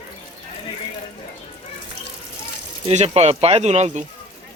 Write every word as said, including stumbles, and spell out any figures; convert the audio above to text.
याच्या पा- पाय धुवून आल तू.